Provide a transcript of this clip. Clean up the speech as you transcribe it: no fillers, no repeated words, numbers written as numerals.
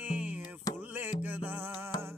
ఫుల్లే కదా.